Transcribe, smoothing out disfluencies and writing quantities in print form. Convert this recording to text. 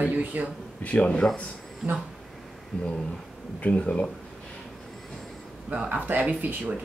Usual. Is she on drugs? No. No. Drinks a lot. Well, after every feed she would.